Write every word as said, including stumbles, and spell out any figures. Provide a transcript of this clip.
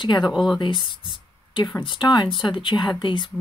Together all of these different stones so that you have these.